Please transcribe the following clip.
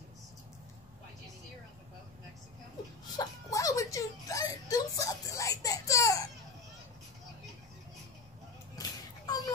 Did you see her on the boat in Mexico? Why would you try to do something like that to her? I'm